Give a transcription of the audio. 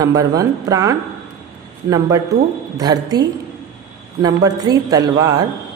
Number 1 प्राण, number 2 धरती, number 3 तलवार।